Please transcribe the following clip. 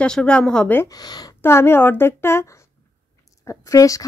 400 গ্রাম হবে। তো আমি অর্ধেকটা ফ্রেশ।